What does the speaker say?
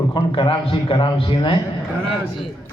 ઓળખાણ કરાવશી કરાવશી ને.